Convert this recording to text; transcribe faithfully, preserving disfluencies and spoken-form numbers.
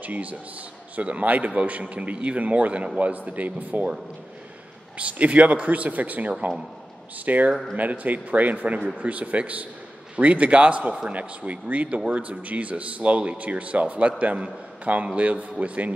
Jesus, so that my devotion can be even more than it was the day before. If you have a crucifix in your home, stare, meditate, pray in front of your crucifix. Read the gospel for next week. Read the words of Jesus slowly to yourself. Let them come live within